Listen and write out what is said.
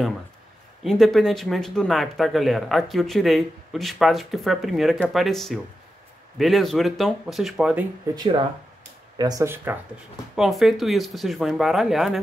Dama. Independentemente do naipe, tá, galera? Aqui eu tirei o de espadas porque foi a primeira que apareceu. Belezura, então vocês podem retirar essas cartas. Bom, feito isso, vocês vão embaralhar, né?